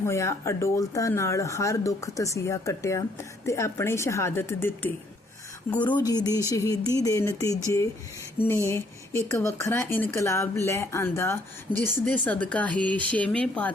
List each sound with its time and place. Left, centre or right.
0.0 s speech: centre